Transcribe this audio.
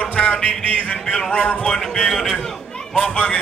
Town DVDs in the building, Raw Report in the building. Motherfucking.